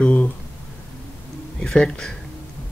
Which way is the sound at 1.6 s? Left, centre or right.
Centre.